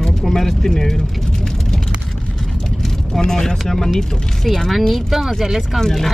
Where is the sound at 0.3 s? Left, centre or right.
Centre.